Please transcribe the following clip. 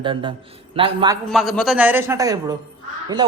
Done done. మాకు మొత్తం తయారు ఇప్పుడు ఇలా.